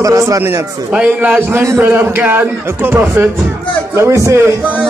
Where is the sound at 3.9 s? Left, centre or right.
Right.